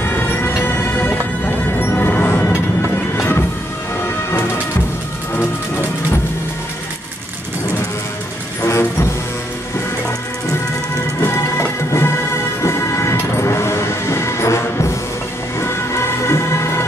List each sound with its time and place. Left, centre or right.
0.0 s music: left
4.3 s music: left
8.6 s music: left
11.1 s music: left